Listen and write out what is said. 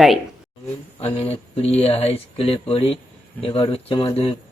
আমি এনায়েতপুরি হাই স্কুলে পড়ি। এবার উচ্চ মাধ্যমিক।